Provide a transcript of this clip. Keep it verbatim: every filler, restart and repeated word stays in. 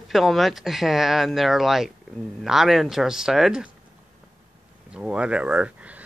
Film it, and they're like, not interested. Whatever.